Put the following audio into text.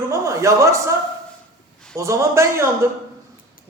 Ama ya varsa o zaman ben yandım.